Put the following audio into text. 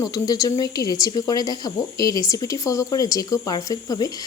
নতুনদের জন্য একটি রেসিপি করে দেখাবো। এই রেসিপিটি ফলো করে যে কেউ পারফেক্টভাবে